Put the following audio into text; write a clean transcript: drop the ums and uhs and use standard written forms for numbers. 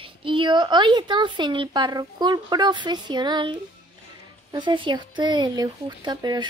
Y hoy estamos en el parkour profesional. No sé si a ustedes les gusta, pero